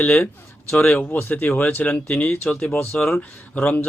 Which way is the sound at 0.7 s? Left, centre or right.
Left.